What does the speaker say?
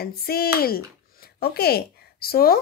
Pencil. Okay, so.